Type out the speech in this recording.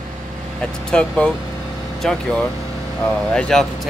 At the Tugboat Junkyard. As y'all can tell,